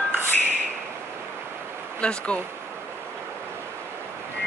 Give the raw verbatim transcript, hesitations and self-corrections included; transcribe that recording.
Let's go.